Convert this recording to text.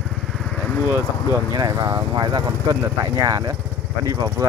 Đấy, mua dọc đường như này và ngoài ra còn cân ở tại nhà nữa và đi vào vườn.